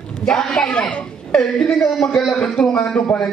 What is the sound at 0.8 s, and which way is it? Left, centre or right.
Speech, left.